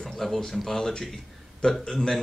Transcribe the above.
Levels in biology, and then.